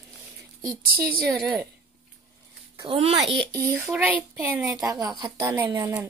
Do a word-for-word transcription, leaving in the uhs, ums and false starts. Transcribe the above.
이 치즈를 그 엄마 이, 이 후라이팬에다가 갖다 내면은.